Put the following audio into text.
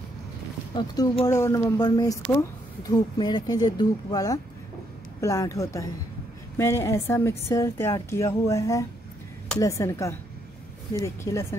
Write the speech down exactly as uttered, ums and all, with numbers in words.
अक्टूबर और नवंबर में इसको धूप में रखें, जो धूप वाला प्लांट होता है। मैंने ऐसा मिक्सचर तैयार किया हुआ है लहसुन का। ये देखिए लहसुन।